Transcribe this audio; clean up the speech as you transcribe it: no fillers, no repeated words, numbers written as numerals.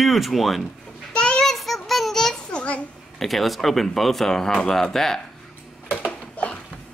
Huge one. Daddy, let's open this one. Okay, let's open both of them. How about that? Yeah.